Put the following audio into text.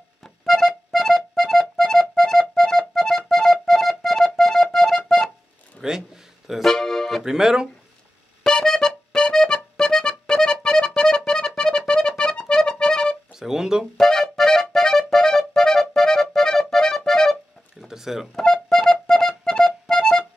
Ok, entonces el primero, segundo, el tercero.